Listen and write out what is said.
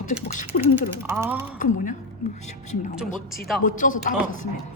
갑자기 막 샤프를 흔들어요. 아. 그럼 뭐냐? 뭐 샤프심 나온 좀 멋지다. 멋져서 따라갔습니다.